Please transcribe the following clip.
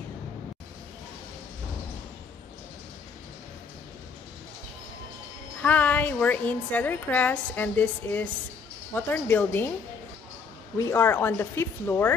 Hi, we're in Cedar Crest and this is Hawthorne Building. We are on the 5th floor.